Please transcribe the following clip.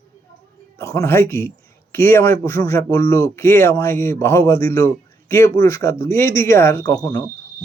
তখন হয় কি, কে আমায় প্রশংসা করলো, কে আমায় বাহবা দিল, কে পুরস্কার দিল, এই দিকে আর কখনো।